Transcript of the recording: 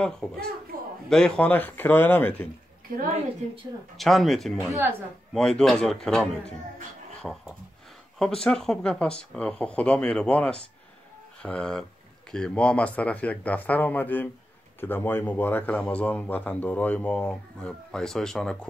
خوب است. در این خانه کرایه نمیتین؟ کرایه میتیم، چرا؟ چند میتین ماهی؟ 2000. ماهی 2000 کرا میتین. خب، بسیار خوب گپ است. خب، خدا مهربان است که ما هم از طرف یک دفتر آمدیم که در ماه مبارک رمضان وطندارای ما پیسایشان.